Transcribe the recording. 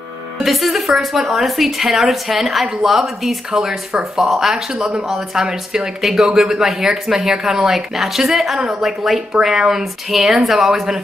This is the first one, honestly, 10 out of 10. I love these colors for fall. I actually love them all the time. I just feel like they go good with my hair because my hair kind of like matches it. I don't know, like light browns, tans. I've always been a